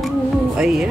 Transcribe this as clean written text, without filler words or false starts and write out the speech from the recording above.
Ayan.